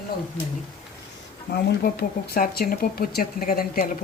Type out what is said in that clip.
అవుతుందండి. మామూలు పప్పు ఒక్కొక్కసారి చిన్న పప్పు వచ్చేస్తుంది కదండి, తెల్ల.